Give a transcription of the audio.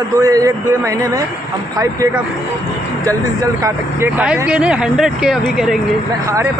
1-2 महीने में हम 5K का जल्दी से जल्द केक 5K नहीं, 100K अभी करेंगे। अरे।